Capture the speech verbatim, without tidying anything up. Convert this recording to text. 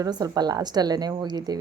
ಸ್ವಲ್ಪ ಲಾಸ್ಟಲ್ಲೇ ಹೋಗಿದ್ದೀವಿ.